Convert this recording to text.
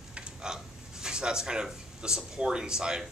So that's kind of the supporting side.